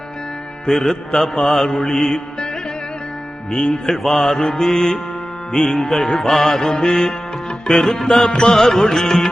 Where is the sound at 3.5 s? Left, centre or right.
Centre.